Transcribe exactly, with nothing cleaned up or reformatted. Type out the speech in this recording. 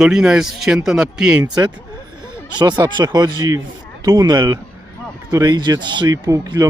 Dolina jest wcięta na pięćset. Szosa przechodzi w tunel, który idzie trzy i pół kilometra.